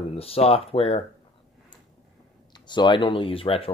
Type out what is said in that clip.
Than the software. So I normally use